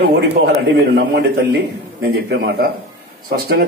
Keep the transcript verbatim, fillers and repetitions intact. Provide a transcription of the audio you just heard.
ఓడిపోవాలంటే మీరు నమ్మండి తల్లి, నేను చెప్పే మాట స్పష్టంగా.